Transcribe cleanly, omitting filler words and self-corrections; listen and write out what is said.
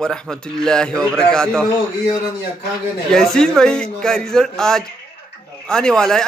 वरहमतुल्लाहि वबरकातुहू। यासीन भाई का रिजल्ट आज आने वाला है।